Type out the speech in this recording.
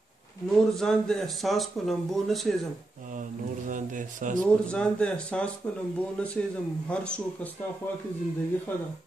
نور ځان د احساس په لمبو نه سېزم. نور ځان د احساس په لمبو نه سېزم، هر څو که ستا خوا کې زندګي ښه ده.